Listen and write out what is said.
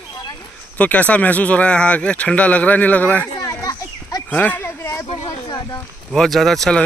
तो कैसा महसूस हो रहा है यहाँ आके? ठंडा लग रहा है, नहीं लग रहा है? अच्छा लग रहा है, बहुत ज़्यादा। बहुत ज़्यादा अच्छा लग।